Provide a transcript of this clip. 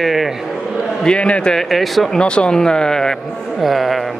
Viene de eso, no son.